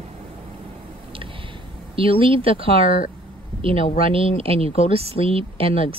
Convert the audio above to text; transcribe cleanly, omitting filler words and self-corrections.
You leave the car, you know, running and you go to sleep, and the